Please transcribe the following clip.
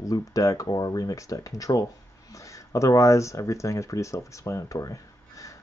Loupedeck or Remix Deck control. Otherwise, everything is pretty self-explanatory.